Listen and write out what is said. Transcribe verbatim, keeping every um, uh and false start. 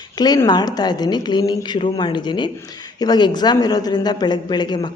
Clean ಮಾಡ್ತಾ ಇದ್ದೀನಿ, cleaning ಶುರು ಮಾಡಿದ್ದೀನಿ. ಇವಾಗ ಎಕ್ಸಾಮ್ ಇರೋದ್ರಿಂದ ಬೆಳಗ್ಗೆ ಬೆಳಗ್ಗೆ.